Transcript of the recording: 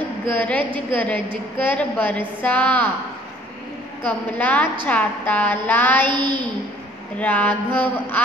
गरज गरज कर बरसा, कमला छाता लाई, राघव।